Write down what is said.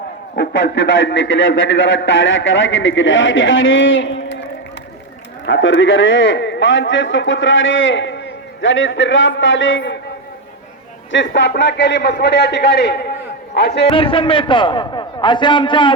उपस्थित आहेत. निकल्यासाठी जरा टाळ्या करा की निकल्या. या ठिकाणी हातवरती का रे. मानचे सुपुत्र आणि ज्यांनी श्रीराम तालीम ची स्थापना केली म्हसवड या ठिकाणी, असे दर्शन मिळतं असे आमच्या.